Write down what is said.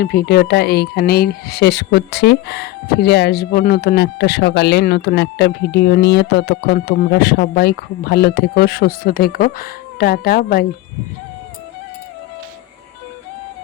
ভিডিওটা এইখানেই শেষ করছি। ফিরে আসবো নতুন একটা সকালে নতুন একটা ভিডিও নিয়ে। ততক্ষণ তোমরা সবাই খুব ভালো থেকো, সুস্থ থেকো। Tata, bye.